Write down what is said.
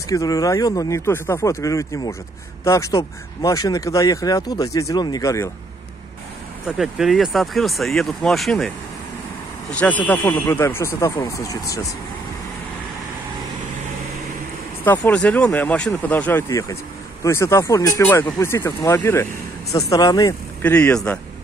Скидывали район, но никто светофор отрегулировать не может. Так что машины, когда ехали оттуда, здесь зеленый не горел. Опять переезд открылся, едут машины. Сейчас светофор наблюдаем, что светофором случится сейчас. Светофор зеленый, а машины продолжают ехать. То есть светофор не успевает пропустить автомобили со стороны переезда.